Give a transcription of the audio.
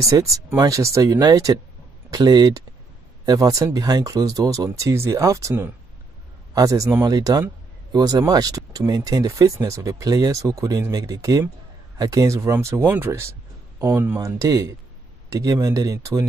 Manchester United played Everton behind closed doors on Tuesday afternoon. As is normally done, it was a match to maintain the fitness of the players who couldn't make the game against Ramsey Wanderers on Monday. The game ended in 2.